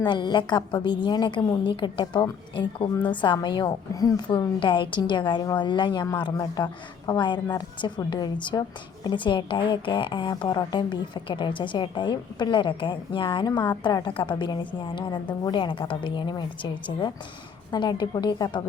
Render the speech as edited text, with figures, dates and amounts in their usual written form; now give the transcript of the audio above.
നല്ല കപ്പ ബിരിയാണിയൊക്കെ മുന്നിൽ കിട്ടിയപ്പോൾ എനിക്കൊന്നും സമയമോ ഡയറ്റിന്റെയോ കാര്യങ്ങളോ എല്ലാം ഞാൻ മറന്നു കേട്ടോ. അപ്പോൾ വയറ് നിറച്ച് ഫുഡ് കഴിച്ചു. പിന്നെ ചേട്ടായിയൊക്കെ പൊറോട്ടയും ബീഫൊക്കെ ആയിട്ട് കഴിച്ചു. ചേട്ടായിയും പിള്ളേരൊക്കെ, ഞാനും മാത്രമായിട്ടോ കപ്പ ബിരിയാണി, ഞാനും അനന്തും കൂടിയാണ് കപ്പ ബിരിയാണി മേടിച്ച് കഴിച്ചത്. നല്ല അടിപൊളി കപ്പ.